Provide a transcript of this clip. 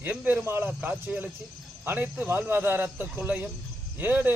எம்பெருமாளா காட்சியளிச்சு அனைத்து வாழ்வாதாரத்துக்குள்ளையும் ஏடு.